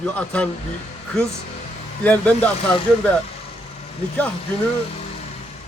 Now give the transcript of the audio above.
Diyor atan bir kız. İler ben de atar diyor ve nikah günü.